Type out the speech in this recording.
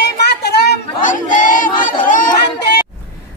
Mataram. Vande Mataram.